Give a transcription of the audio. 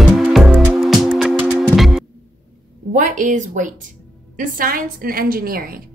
What is weight? In science and engineering,